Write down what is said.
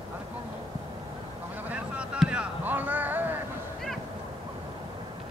Pierwsza Natalia! Ale!